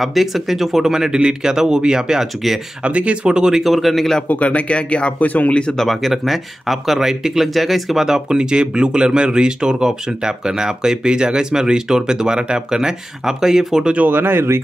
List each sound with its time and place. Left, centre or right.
0.0 s speech: centre
2.8 s speech: right
3.6 s speech: centre
4.3 s speech: left
5.5 s speech: left
5.8 s speech: centre
8.4 s speech: right
14.0 s speech: right